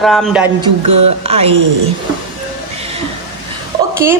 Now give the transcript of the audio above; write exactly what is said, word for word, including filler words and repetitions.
Dan juga air. Okey.